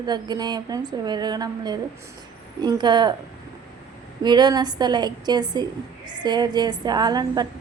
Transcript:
తగ్గినాయి ఫ్రెండ్స్, విరగడం లేదు. ఇంకా వీడియో నచ్చితే లైక్ చేసి షేర్ చేసి ఆల్ అని బటన్.